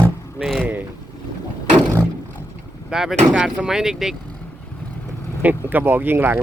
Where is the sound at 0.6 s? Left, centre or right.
Right.